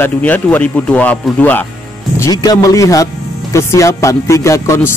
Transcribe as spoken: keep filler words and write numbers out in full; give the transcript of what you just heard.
Dunia dua ribu dua puluh dua. Jika melihat kesiapan tiga konsen